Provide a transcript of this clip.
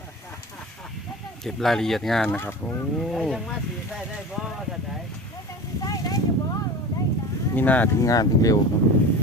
เก็บรายละเอียดงานนะครับ โอ้ ยังมาสีใส่ได้บ่ท่านใด มีหน้าถึงงานถึงเร็วครับ